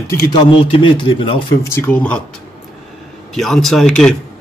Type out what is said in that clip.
Digital Multimeter eben auch 50 Ohm hat. Die Anzeige.